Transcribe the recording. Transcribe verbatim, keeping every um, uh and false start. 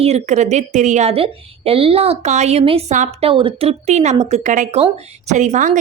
இருக்கிறதே தெரியாது. எல்லா காயுமே சாப்பிட்ட ஒரு திருப்தி நமக்கு கிடைக்கும். சரி வாங்க.